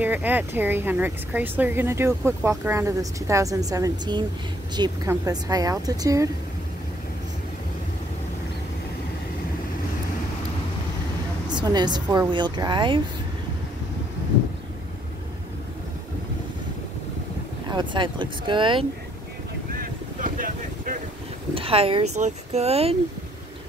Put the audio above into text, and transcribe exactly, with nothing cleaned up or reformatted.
Here at Terry Henricks Chrysler, going to do a quick walk around of this two thousand seventeen Jeep Compass High Altitude. This one is four-wheel drive. Outside looks good. Tires look good.